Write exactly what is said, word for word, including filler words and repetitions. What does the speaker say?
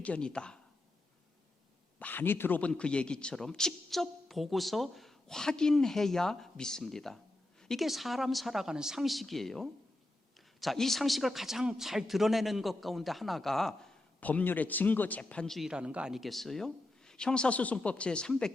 발견이다. 많이 들어본 그 얘기처럼 직접 보고서 확인해야 믿습니다. 이게 사람 살아가는 상식이에요. 자, 이 상식을 가장 잘 드러내는 것 가운데 하나가 법률의 증거 재판주의라는 거 아니겠어요? 형사소송법 제삼백.